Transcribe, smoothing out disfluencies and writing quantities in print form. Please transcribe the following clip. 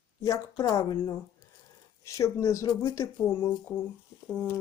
Як правильно, щоб не зробити помилку.